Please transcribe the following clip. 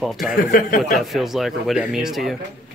12 title, what that feels like or what that means to you?